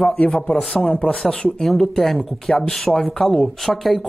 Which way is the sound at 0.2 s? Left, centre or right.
Centre.